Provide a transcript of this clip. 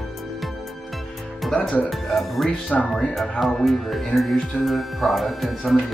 Well, that's a brief summary of how we were introduced to the product and some of the